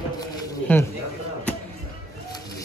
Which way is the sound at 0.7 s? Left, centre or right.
Centre.